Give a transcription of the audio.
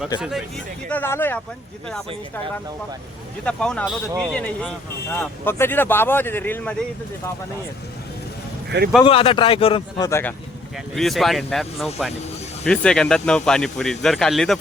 तिथं आलोय आपण, जिथं आपण इंस्टाग्राम जिथं पाहून आलो होतो ते नाही. हा, फक्त तिथं बाबा होते ते रील मध्ये, इथं ते बाबा नाही आहेत. तरी बघू आता ट्राय करून होता का. 20 पाणी सेकंदात 9 पाणीपुरी. 20 सेकंदात 9 पाणीपुरी जर खाल्ली तर.